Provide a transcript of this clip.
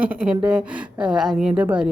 എന്റെ അനിയന്റെ ഭാര്യ.